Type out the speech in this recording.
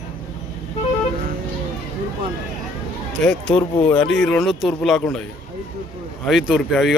ఏ తూర్పు అంటే ఈ రెండు తూర్పు లాకుండా అవి తూర్పు, అవి.